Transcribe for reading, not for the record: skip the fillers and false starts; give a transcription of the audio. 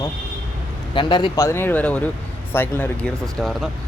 2017 വരെ ഒരു സൈക്കിളിന് ഒരു ഗിയർ സിസ്റ്റമായിരുന്നു.